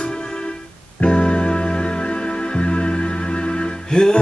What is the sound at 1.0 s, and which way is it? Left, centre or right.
Music, left.